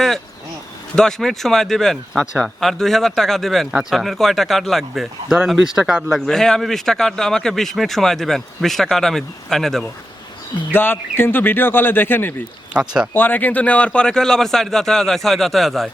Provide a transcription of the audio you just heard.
10 minute সময় দিবেন। আচ্ছা। আর 2000 টাকা দিবেন। আচ্ছা। আপনার কয়টা কার্ড লাগবে? ধরেন 20টা কার্ড লাগবে। হ্যাঁ, আমি 20টা কার্ড, আমাকে 20 মিনিট সময় দিবেন, 20টা কার্ড আমি এনে দেবো। দাঁত কিন্তু ভিডিও কলে দেখে নিবি। আচ্ছা। পরে কিন্তু নেওয়ার পরে কইলে আবার 4 দাঁত হয়ে যায়, 6 দাঁত হয়ে যায়।